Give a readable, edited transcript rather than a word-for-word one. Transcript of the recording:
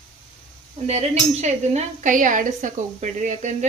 ಒಂದೆರಡು ನಿಮಿಷ ಇದನ್ನು ಕೈ ಆಡಿಸೋಕೆ ಹೋಗ್ಬೇಡ್ರಿ, ಯಾಕಂದರೆ